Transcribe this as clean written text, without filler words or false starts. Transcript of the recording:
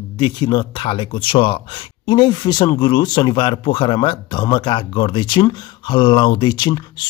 देखिन थालेको छ। यिनै फेसन गुरु शनिबार पोखरामा धमाका गर्दैछिन्, हल्लाउँदैछिन्।